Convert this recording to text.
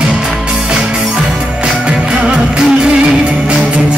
I can't believe.